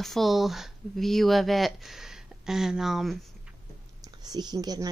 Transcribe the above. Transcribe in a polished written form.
A full view of it, and so you can get an